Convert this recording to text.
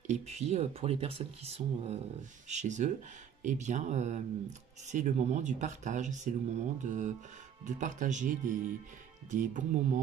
Et puis pour les personnes qui sont chez eux, eh bien c'est le moment du partage, c'est le moment de partager des bons moments.